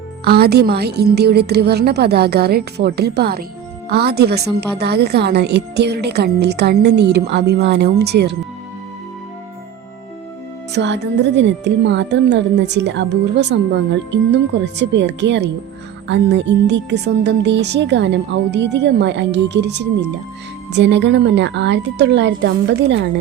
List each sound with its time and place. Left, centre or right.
0.3 s speech: right
10.7 s speech: right